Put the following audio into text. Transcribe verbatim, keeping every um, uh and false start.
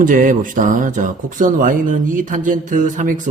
문제 봅시다. 자, 곡선 y는 이 탄젠트 삼 엑스.